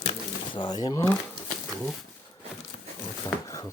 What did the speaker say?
Зрізаємо і отак.